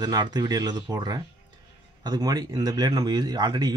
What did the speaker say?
நான் அடுத்த வீடியோவில் இது போடுறேன். அதுக்கு முன்னாடி இந்த பிளேட் நம்ம ஆல்ரெடி.